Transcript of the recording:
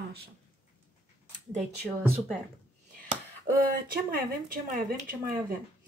Așa. Deci, superb. Ce mai avem, ce mai avem, ce mai avem?